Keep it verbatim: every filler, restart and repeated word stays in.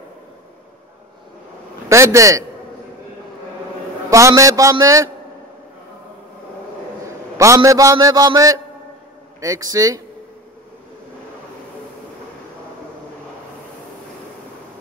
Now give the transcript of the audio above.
Πέντε. Πάμε, πάμε. Πάμε, πάμε, πάμε. Έξι.